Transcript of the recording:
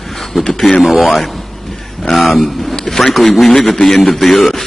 With the PMOI. Frankly, we live at the end of the earth.